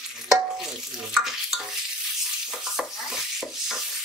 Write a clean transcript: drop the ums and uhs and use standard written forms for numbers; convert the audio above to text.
(no speech)